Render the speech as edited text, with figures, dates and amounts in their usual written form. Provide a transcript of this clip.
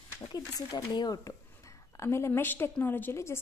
Okay, this is the layout. ಆಮೇಲೆ mesh ಟೆಕ್ನಾಲಜಿಲಿ just.